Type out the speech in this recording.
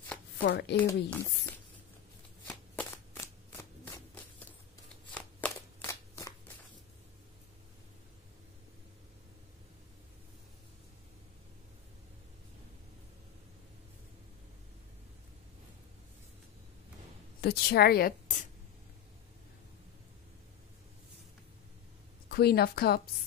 For Aries. The Chariot, Queen of Cups.